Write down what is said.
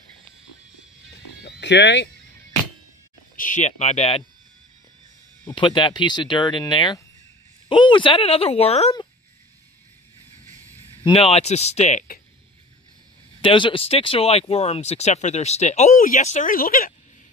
Okay. Shit, my bad. We'll put that piece of dirt in there. Oh, is that another worm? No, it's a stick. Sticks are like worms, except for their stick. Oh, yes, there is. Look at that.